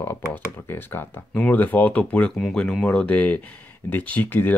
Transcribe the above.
A posto perché scatta. Numero di foto oppure comunque numero dei cicli.